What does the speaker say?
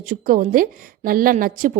சுக்கை வந்து நல்லா நச்சு.